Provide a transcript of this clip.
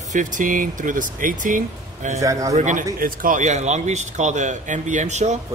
15 through the 18. Is that out in Long Beach? It's called, yeah, in Long Beach. It's called the MBM show.